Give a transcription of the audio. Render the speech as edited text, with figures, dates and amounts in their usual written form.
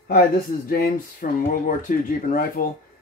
Hi, this is James from World War II Jeep and Rifle.